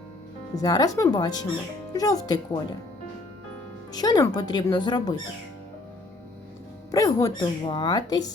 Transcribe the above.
Зараз ми бачимо жовтий колір. Що нам потрібно зробити? Приготуватись.